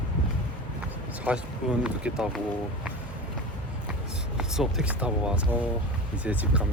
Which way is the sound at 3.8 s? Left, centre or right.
Centre.